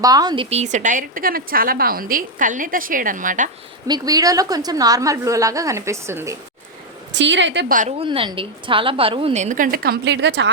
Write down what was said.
బాగుంది పీస్, డైరెక్ట్గా నాకు చాలా బాగుంది. కల్నేత షేడ్ అనమాట. మీకు వీడియోలో కొంచెం నార్మల్ బ్లూ లాగా కనిపిస్తుంది. చీర అయితే బరువు ఉందండి, చాలా బరువు ఉంది. ఎందుకంటే కంప్లీట్గా చాలా.